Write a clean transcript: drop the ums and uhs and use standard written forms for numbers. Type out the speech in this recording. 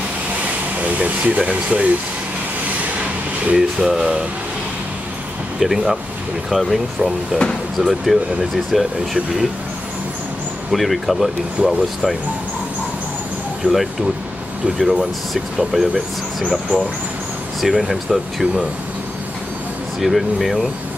And you can see the hamster is getting up, recovering from the Zoletil anesthesia and should be fully recovered in 2 hours time. July 2, 2016, Toa Payoh Vets, Singapore. Syrian hamster tumor. Syrian male.